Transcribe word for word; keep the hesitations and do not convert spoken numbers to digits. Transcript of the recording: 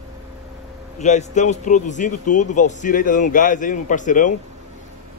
Já estamos produzindo tudo. Valcir aí tá dando gás aí, um parceirão.